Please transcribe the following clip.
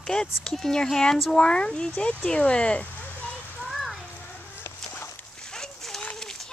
Keeping your hands warm. You did do it.